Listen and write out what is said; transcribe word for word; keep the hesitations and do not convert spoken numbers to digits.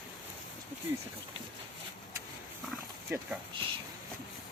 Успокійся, кажу. Федька.